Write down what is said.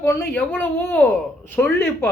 பொண்ணு எவ்வளவோ சொல்லி.